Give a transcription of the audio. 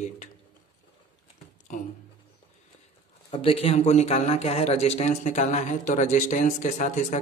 ओम। अब देखिए हमको निकालना क्या है, रेजिस्टेंस निकालना है। तो रेजिस्टेंस के साथ इसका